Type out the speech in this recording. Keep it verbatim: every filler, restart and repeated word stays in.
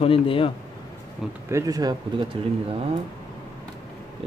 선인데요. 이것도 빼주셔야 보드가 들립니다.